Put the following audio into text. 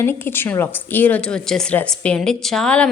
Kitchen vlogs. ఈరోజు వచ్చేసి recipe అండి. చాలా.